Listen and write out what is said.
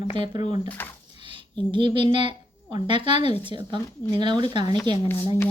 Paper കൊണ്ട്. എങ്കിൽ പിന്നെ ഉണ്ടാക്കാമെന്ന് വെച്ചു. അപ്പം നിങ്ങളെ കൂടി കാണിക്കുക എങ്ങനെയാണ്.